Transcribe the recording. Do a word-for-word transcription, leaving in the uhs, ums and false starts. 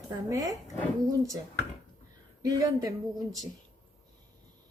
그 다음에 묵은지, 일 년 된 묵은지.